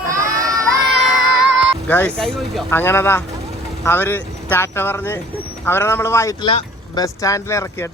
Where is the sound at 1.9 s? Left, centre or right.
Centre.